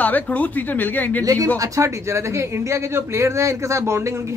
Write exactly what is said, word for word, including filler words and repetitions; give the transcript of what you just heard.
खड़ूस टीचर मिल गया Indian team को। लेकिन अच्छा टीचर है। देखिए, इंडिया के जो प्लेयर्स हैं, इनके साथ बॉन्डिंग उनकी।